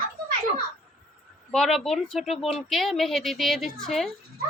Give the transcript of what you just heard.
বড় বোন ছোট বোনকে মেহেদি দিয়ে দিচ্ছে।